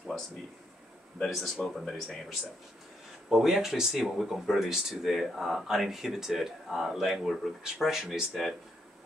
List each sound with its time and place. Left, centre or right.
1.2 s speech: centre